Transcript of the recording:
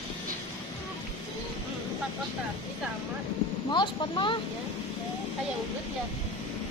Empat kaos kaki sama. Mau spot mah? Ya. Kayak uget ya.